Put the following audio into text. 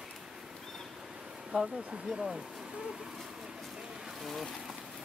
Kâo tu si rồi.